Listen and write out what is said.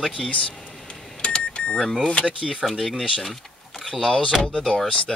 The keys, remove the key from the ignition, close all the doors, then